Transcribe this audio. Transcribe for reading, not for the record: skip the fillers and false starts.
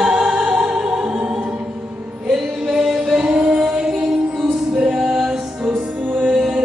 El bebé que en tus brazos duerme.